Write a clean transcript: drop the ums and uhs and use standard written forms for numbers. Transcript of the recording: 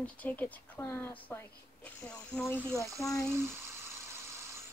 To take it to class, like if it was noisy like mine.